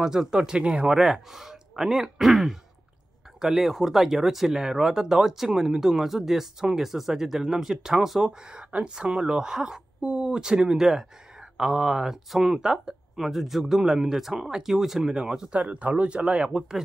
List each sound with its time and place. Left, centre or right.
0.0 s speech: centre
0.8 s speech: centre
8.5 s speech: right
13.2 s speech: centre
15.5 s speech: right
16.4 s speech: centre